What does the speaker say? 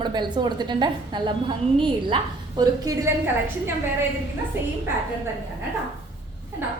Bells കൊടുത്തിട്ടുണ്ട്. നല്ല ഭംഗിയുള്ള ഒരു കിടിലൻ കളക്ഷൻ. ഞാൻ വേറെ ചെയ്തിരിക്കുന്ന സെയിം പാറ്റേൺ തന്നെയാണ് കേട്ടോ. കണ്ടോ?